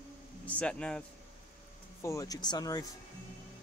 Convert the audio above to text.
Sat nav, full electric sunroof.